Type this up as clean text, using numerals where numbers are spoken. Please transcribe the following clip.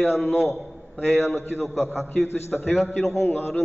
安の貴族が書き写した手書きの本がある。